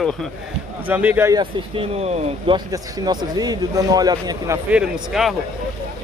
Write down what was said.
Os amigos aí assistindo, gostam de assistir nossos vídeos, dando uma olhadinha aqui na feira, nos carros.